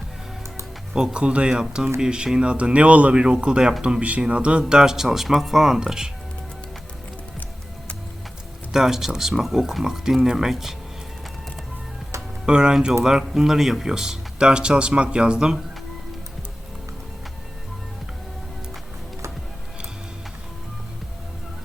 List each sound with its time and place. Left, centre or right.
0.9 s speech: centre
1.2 s speech: right
8.7 s speech: centre
12.5 s speech: centre